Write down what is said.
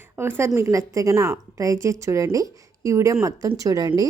ఒకసారి మీకు నచ్చితే కనుక ట్రై చేసి చూడండి. ఈ వీడియో మొత్తం చూడండి.